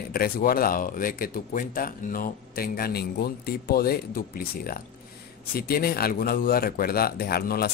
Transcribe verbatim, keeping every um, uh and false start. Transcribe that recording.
Resguardado de que tu cuenta no tenga ningún tipo de duplicidad. Si tienes alguna duda, recuerda dejárnosla.